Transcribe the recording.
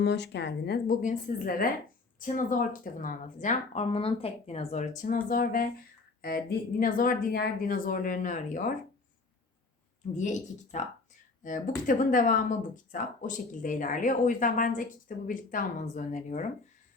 Hoş geldiniz. Bugün sizlere Çinozor kitabını anlatacağım. Ormanın tek dinozoru Çinozor ve dinozor diğer dinozorlarını arıyor diye iki kitap. Bu kitabın devamı bu kitap. O şekilde ilerliyor. O yüzden bence iki kitabı birlikte almanızı öneriyorum.